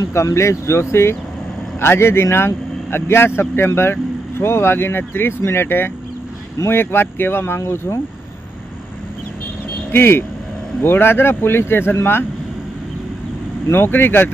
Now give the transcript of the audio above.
કમલેશ જોશી. આજે દિનાંક 11 સપ્ટેમ્બર 6:30 હું એક વાત કહેવા માંગુ છું કે ગોડાદરા પોલીસ સ્ટેશનમાં નોકરી કરતા.